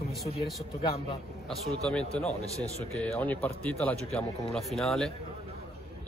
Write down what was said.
Come si suol dire, sotto gamba. Assolutamente no, nel senso che ogni partita la giochiamo come una finale.